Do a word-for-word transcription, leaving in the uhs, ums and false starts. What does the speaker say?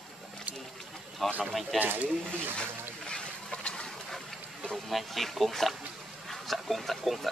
ថតដល់មិនចាអើយក្រុមម៉ែជីគងសាក់សាក់គងសាក់គងសាក់។